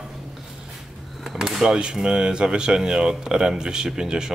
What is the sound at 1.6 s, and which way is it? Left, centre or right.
Speech, right.